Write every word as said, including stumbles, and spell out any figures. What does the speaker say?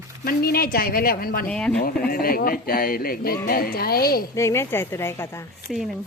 มันมีในใจไว้แล้วแมันบ่เนี่ย แม่น โอ้ในเลขในใจเลข เลข ในใจ ในใจ เลขแน่ใจตัวใดก็จ้า สี่หนึ่ง